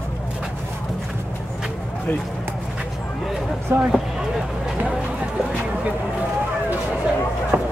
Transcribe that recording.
Hey. Sorry.